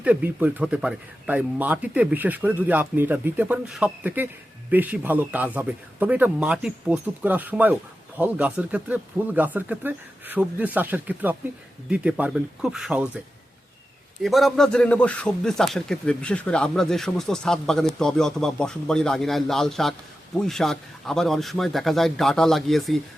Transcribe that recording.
বিপরীত হতে পারে। তাই মাটিতে বিশেষ করে যদি আপনি এটা দিতে পারেন সব থেকে বেশি ভালো কাজ হবে। তবে এটা মাটি প্রস্তুত করার সময়ও ফল গাছের ক্ষেত্রে, ফুল গাছের ক্ষেত্রে, সবজি চাষের ক্ষেত্রে আপনি দিতে পারবেন খুব সহজে। এবার আমরা জেনে নেব সবজি চাষের ক্ষেত্রে বিশেষ করে আমরা যে সমস্ত ছাদ বাগানের টবে অথবা বসত বাড়ির আঙিনায় লাল শাক, পুঁই শাক, আবার অনেক সময় দেখা যায় ডাঁটা লাগিয়েছি।